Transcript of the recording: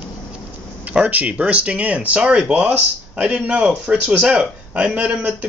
Archie, bursting in. Sorry, boss. I didn't know Fritz was out. I met him at the